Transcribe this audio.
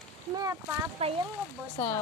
แม่ปลาไปยังบ่เบิด